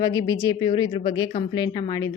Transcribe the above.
ಬಿಜೆಪಿಯವರು ಇದ್ರ ಬಗ್ಗೆ ಕಂಪ್ಲೇಂಟ್ನ ಮಾಡಿದ್ರು.